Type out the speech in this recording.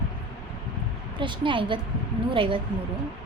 ಪ್ರಶ್ನೆ 153.